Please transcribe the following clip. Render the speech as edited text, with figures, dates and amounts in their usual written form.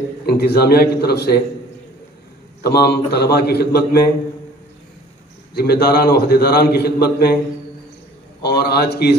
इंतज़ामिया की तरफ से तमाम तलबा की खिदमत में, ज़िम्मेदारान और अहदेदारान की खिदमत में और आज की।